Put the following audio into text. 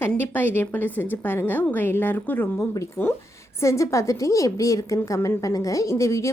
கண்டிப்பாக இதே போல் செஞ்சு பாருங்கள், உங்கள் எல்லாருக்கும் ரொம்ப பிடிக்கும். செஞ்சு பார்த்துட்டு எப்படி இருக்குன்னு கமெண்ட் பண்ணுங்கள். இந்த வீடியோ.